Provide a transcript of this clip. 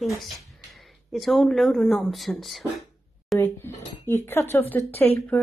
It's all a load of nonsense. Anyway, you cut off the taper.